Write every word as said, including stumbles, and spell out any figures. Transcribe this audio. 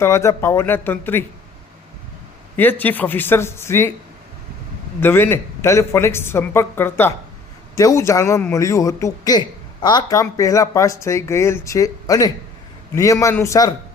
તળાજા પાવરના તંત્રી એ chief officer Shri દવેને telephonic સંપર્ક કરતા તેવું જાણવા મળ્યું હતું કે આ કામ પહેલાં પાસ થઈ ગયેલ છે અને નિયમાનુસાર.